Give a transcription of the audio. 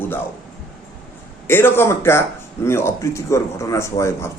উদাও। এরকম একটা অপ্রীতিকর ঘটনা সবাই ভাবছে।